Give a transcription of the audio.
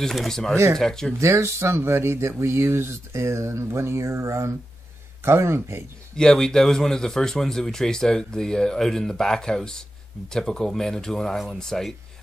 There's going to be some architecture. There's somebody that we used in one of your coloring pages. Yeah, that was one of the first ones that we traced out out in the back house, typical Manitoulin Island site.